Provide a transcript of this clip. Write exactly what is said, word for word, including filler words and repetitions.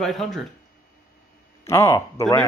eight hundred. Oh, the, the RAM.